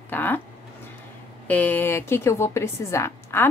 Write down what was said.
tá? O que que eu vou precisar? A